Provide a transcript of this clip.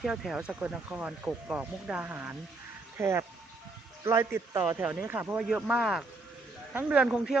ที่ยวแถวสกลนครกกอกมุกดาหาร แถบ รอยติดต่อแถวนี้ค่ะ เพราะว่าเยอะมาก ทั้งเดือนคงเที่ยว